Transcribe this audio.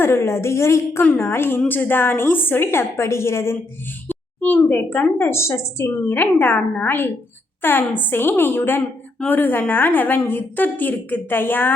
அதிகரிக்கும் நாள் என்றுதானே சொல்லப்படுகிறது. இந்த கந்த சஷ்டியின் இரண்டாம் நாளில் தன் சேனையுடன் முருகனானவன் யுத்தத்திற்கு தயார்.